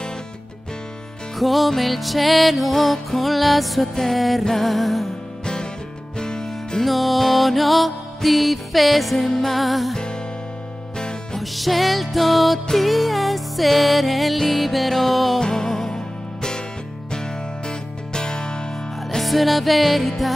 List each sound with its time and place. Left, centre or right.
1.4 s music: centre
5.4 s music: left
6.8 s music: centre
11.3 s music: centre
15.4 s music: centre
17.6 s music: left
19.0 s music: centre